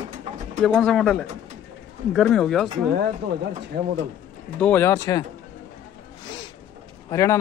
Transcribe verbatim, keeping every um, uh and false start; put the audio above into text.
ये कौन सा मॉडल है? गर्मी हो गया उसमें। है दो हज़ार छह मॉडल। दो हज़ार छः, हरियाणा।